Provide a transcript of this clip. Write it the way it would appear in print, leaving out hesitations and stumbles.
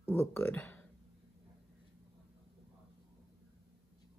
look good.